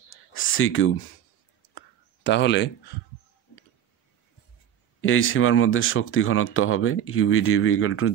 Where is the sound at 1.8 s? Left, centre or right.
Left.